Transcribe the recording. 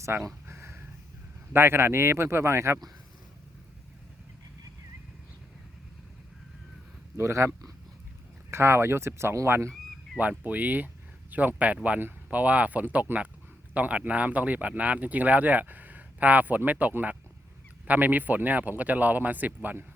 สั่ง ได้ขนาดนี้เพื่อนๆว่าไงครับ ดูนะครับ ข้าวอายุ 12 วัน หว่านปุ๋ยช่วง 8 วัน เพราะว่าฝนตกหนักต้องอัดน้ำต้องรีบอัดน้ำจริงๆแล้วเนี่ย ถ้าฝนไม่ตกหนัก ถ้าไม่มีฝนเนี่ยผมก็จะรอประมาณ 10 วัน